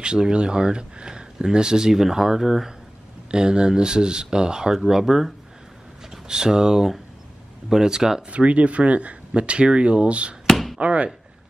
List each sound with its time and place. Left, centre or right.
0.0 s speech: right
8.3 s speech: right
10.5 s chop: centre
10.8 s speech: right